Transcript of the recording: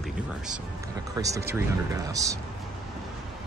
Be newer, so we've got a Chrysler 300S.